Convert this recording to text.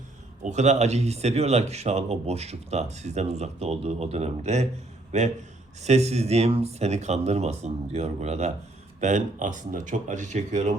O kadar acı hissediyorlar ki şu an o boşlukta, sizden uzakta olduğu o dönemde ve sessizliğim seni kandırmasın diyor burada. Ben aslında çok acı çekiyorum.